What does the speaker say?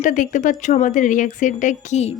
দেখতে পাচ্ছ আমাদের রিয়াকশনটা কি।